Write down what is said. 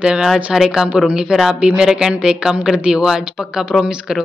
तो मैं आज सारे काम करूंगी, फिर आप भी मेरे कहने ते एक काम कर दियो आज, पक्का प्रॉमिस करो।